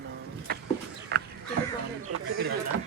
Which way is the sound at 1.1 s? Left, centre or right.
Right.